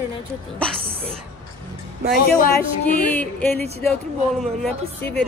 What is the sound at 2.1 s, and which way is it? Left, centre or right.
Speech, left.